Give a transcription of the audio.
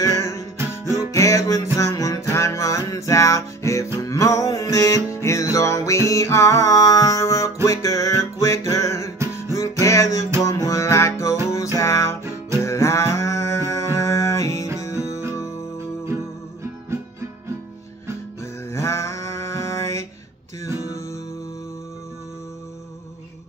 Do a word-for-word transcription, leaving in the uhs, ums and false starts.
Who cares when someone's time runs out? If a moment is all we are, quicker, quicker. Who cares if one more light goes out? Well, I do. Well, I do.